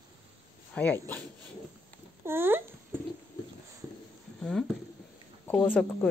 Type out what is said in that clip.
早い。うん？高速。